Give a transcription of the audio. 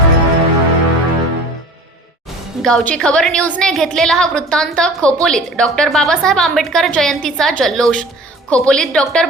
गावची खबर न्यूजने घेतलेला हा वृत्तांत. खोपोलीत डॉक्टर बाबासाहेब आंबेडकर जयंतीचा जल्लोष. खोपोलीत डॉक्टर.